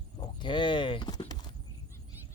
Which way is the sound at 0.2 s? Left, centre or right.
Centre.